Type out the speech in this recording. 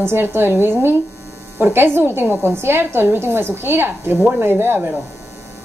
Concierto de Luismi, porque es su último concierto, el último de su gira. Qué buena idea, Vero.